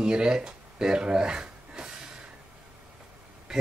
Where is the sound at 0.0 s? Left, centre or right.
Centre.